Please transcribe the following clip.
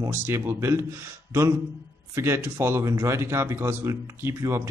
More stable build. Don't forget to follow Windroidica because we'll keep you updated.